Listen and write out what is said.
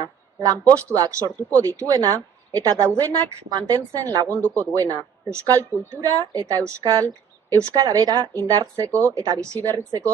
Lanpostuak sortuko dituena eta daudenak mantentzen lagunduko duena, euskal kultura eta euskara bera indartzeko eta biziberritzeko.